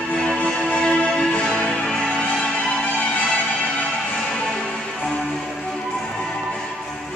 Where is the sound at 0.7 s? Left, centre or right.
Centre.